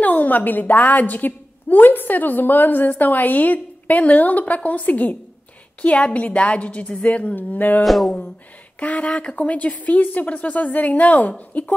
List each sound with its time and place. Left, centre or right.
0.0 s a woman's voice: left
7.8 s a sound: centre
8.7 s speech: left